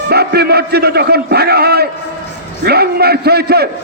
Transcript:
বাবরি মসজিদে যখন ভাঙা হয়, লং মার্চ হয়েছে।